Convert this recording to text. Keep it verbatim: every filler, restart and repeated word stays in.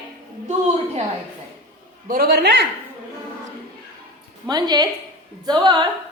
दूर ठेवायचं आहे, बरोबर ना? म्हणजेच जवळ.